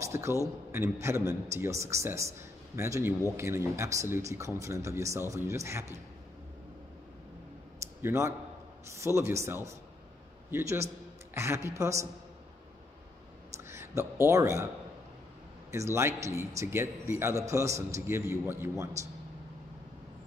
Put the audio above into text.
Obstacle and impediment to your success. Imagine you walk in and you're absolutely confident of yourself and you're just happy. You're not full of yourself, you're just a happy person. The aura is likely to get the other person to give you what you want.